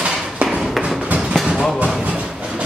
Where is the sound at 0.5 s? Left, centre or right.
Centre.